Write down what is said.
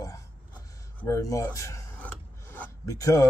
very much because.